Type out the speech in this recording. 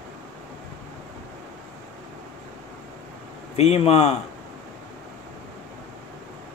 ஃபீமா.